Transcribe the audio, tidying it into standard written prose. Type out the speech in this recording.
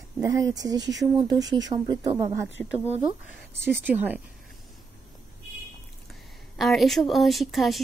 দেখা গেছে যে শিশুর মধ্যেও সেই সম্পৃক্ত বা ভ্রাতৃত্ববোধও সৃষ্টি হয়। আর এসব শিক্ষা।